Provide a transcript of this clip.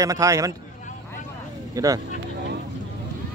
มันถ่ายให้มัน อยู่เด้อ